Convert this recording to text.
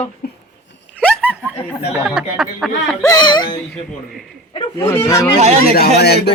আমার একদম।